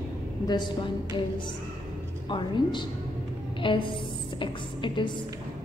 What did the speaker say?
This one is orange. SX, it is.